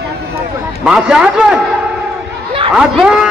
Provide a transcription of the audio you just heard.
Masih Azman. Azman.